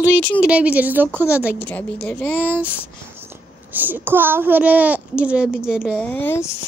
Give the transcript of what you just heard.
Için girebiliriz. Okula da girebiliriz. Kuaföre girebiliriz.